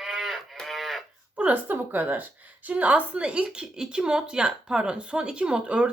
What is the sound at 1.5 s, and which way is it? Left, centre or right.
Speech, right.